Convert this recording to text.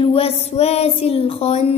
الوسواس.